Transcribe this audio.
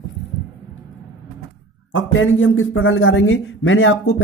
अब टेन की हम किस प्रकार निकालेंगे, मैंने आपको।